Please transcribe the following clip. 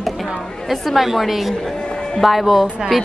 This is my morning Bible.